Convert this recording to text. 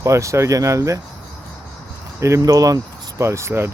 Siparişler genelde elimde olan siparişlerdi.